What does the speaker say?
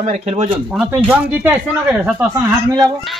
মারি খেলবো জলদি। কোনো তুই জং জিতে আসছে না রে, তোর সঙ্গে হাত মিলাবো।